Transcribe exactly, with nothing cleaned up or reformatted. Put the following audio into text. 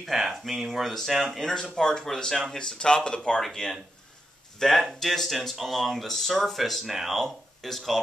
Path, meaning where the sound enters a part to where the sound hits the top of the part again, that distance along the surface now is called